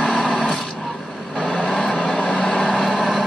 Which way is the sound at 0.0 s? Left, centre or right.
Centre.